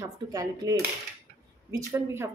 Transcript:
Have to calculate. Which one we have?